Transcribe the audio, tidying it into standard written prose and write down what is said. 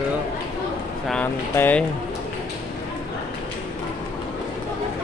Santai.